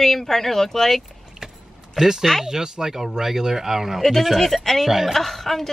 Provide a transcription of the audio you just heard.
Dream partner look like? This tastes just like a regular, I don't know. It doesn't taste anything. Ugh, I'm